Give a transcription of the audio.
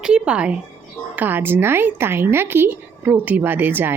কি পায়, কাজ নাই তাই নাকি প্রতিবাদে যায়।